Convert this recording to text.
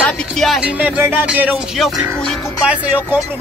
Sabe que a rima é verdadeira. Um dia eu fico rico, parça, e eu compro.